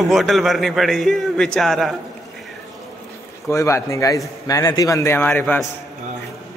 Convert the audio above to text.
बोतल भरनी पड़ी बेचारा। कोई बात नहीं गाइस, मेहनती बंदे हमारे पास। हाँ।